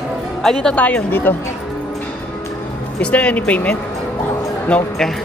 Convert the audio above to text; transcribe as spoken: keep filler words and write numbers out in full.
Ay, dito tayo, dito. Is there any payment? No. Eh.